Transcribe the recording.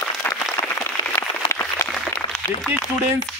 देखिए स्टूडेंट्स,